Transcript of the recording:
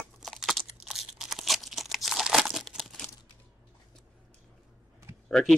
Rookie